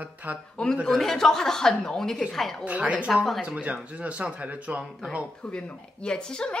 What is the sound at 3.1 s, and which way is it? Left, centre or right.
Speech, centre.